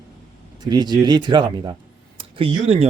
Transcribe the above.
드리즐이 들어갑니다. 그 이유는요.